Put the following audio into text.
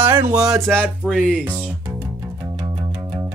Ironwoods at Freeze.